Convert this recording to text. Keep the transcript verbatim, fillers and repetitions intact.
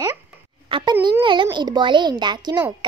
അപ്പം നിങ്ങളും ഇതുപോലെ ഉണ്ടാക്കി നോക്കുക.